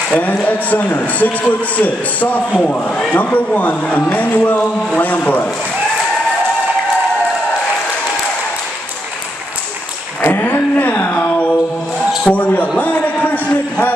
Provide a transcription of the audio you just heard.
And at center, 6'6", sophomore, number 1, Emmanuel Lambright. And now, for the Atlantic Christian Academy.